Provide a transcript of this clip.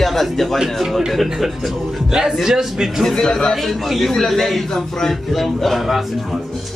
Hata sijafanya yote. Let's just be truthful. Ni zile zetu za Rust.